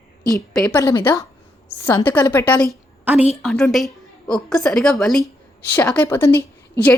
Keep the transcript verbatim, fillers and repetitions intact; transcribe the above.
ఈ పేపర్ల మీద సంతకాలు పెట్టాలి అని అంటుంటే ఒక్కసారిగా వల్లి షాక్ అయిపోతుంది.